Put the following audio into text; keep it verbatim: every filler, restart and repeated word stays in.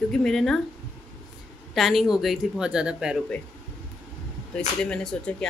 क्योंकि मेरे ना टैनिंग हो गई थी बहुत ज़्यादा पैरों पे, तो इसलिए मैंने सोचा कि।